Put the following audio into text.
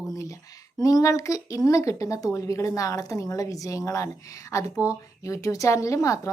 പോകുന്നില്ല. നിങ്ങൾക്ക് ഇന്ന് കിട്ടുന്ന തോൽവികൾ നാളത്തെ നിങ്ങളുടെ വിജയങ്ങളാണ്. അതിപ്പോൾ യൂട്യൂബ് ചാനലിൽ മാത്രം.